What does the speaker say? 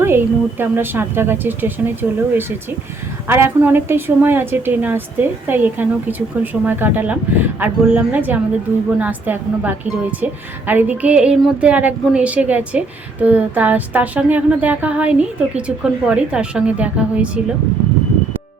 এই মুহূর্তে আমরা সাঁতরাগাছি স্টেশনে চলেও এসেছি। আর এখন অনেকটাই সময় আছে ট্রেন আসতে, তাই এখানেও কিছুক্ষণ সময় কাটালাম। আর বললাম না যে আমাদের দুই বোন আসতে এখনও বাকি রয়েছে। আর এদিকে এর মধ্যে আর এক বোন এসে গেছে, তো তার সঙ্গে এখনও দেখা হয়নি, তো কিছুক্ষণ পরেই তার সঙ্গে দেখা হয়েছিল।